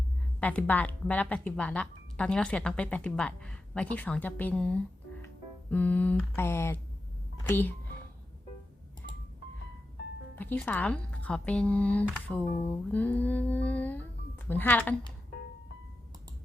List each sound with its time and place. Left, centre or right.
0.3 s speech: centre
5.7 s mantra: centre
10.3 s speech: centre